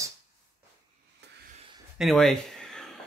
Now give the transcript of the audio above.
Anyway,